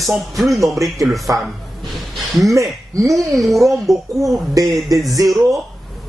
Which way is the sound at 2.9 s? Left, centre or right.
Right.